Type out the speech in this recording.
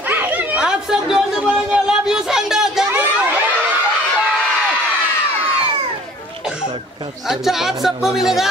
आप सब जोर से बोलेंगे love you Santa. अच्छा, आप सबको मिलेगा।